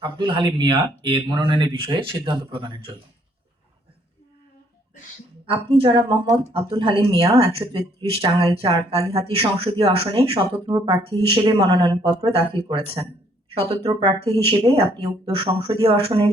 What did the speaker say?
আব্দুল হালিম মিয়া এর মনোনয়নের বিষয়ে সিদ্ধান্ত প্রদানের জন্য। আপনি জনাব মোহাম্মদ আব্দুল হালিম মিয়া ১৩৩ টাঙ্গাইল ৪ কালিহাতী সংসদীয় আসনে স্বতন্ত্র প্রার্থী হিসেবে মনোনয়নপত্র দাখিল করেছেন। স্বতন্ত্র প্রার্থী হিসেবে আপনি উক্ত সংসদীয় আসনের।